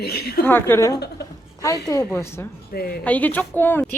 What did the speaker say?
아, 그래요? 타이트해 보였어요? 네. 아, 이게 조금.